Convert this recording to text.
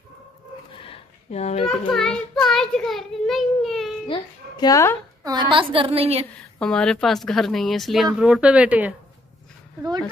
यहाँ बैठी हुई है। हमारे पास घर नहीं है। क्या? हमारे पास घर नहीं है। हमारे पास घर नहीं है, इसलिए हम रोड पे बैठे हैं। रोड।